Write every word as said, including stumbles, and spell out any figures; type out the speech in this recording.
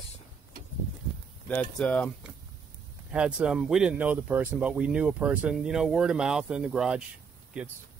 That um, had some, we didn't know the person, but we knew a person, you know, word of mouth, and the garage gets.